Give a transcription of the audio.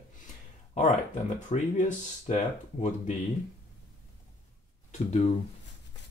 All right, then the previous step would be to do